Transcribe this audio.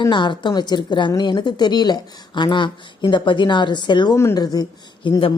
அர்த்தம் வச்சிருக்கிறாங்கன்னு எனக்கு தெரியல. ஆனால் இந்த 16 செல்வம்ன்றது இந்த